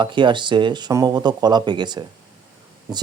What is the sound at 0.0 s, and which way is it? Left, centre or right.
Speech, centre.